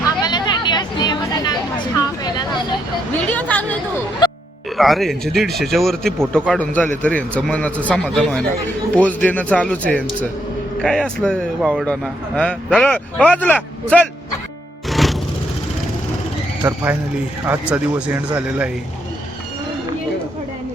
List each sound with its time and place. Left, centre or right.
0.2 s chatter: centre
2.0 s vehicle: centre
3.2 s a woman's voice: centre
4.2 s music: centre
4.8 s a man's voice: centre
14.8 s music: centre
16.6 s speech: centre